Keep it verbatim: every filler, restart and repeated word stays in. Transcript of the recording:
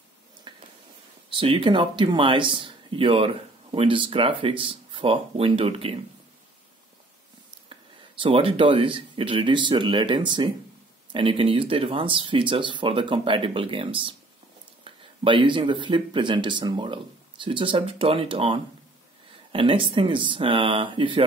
So you can optimize your Windows graphics for windowed game. So what it does is it reduces your latency, and you can use the advanced features for the compatible games by using the flip presentation model. So you just have to turn it on. And next thing is, uh, if you are